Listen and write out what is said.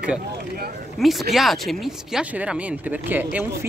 Mi spiace veramente, perché è un film.